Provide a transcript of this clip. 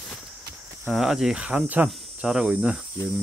아직 한참 자라고 있는.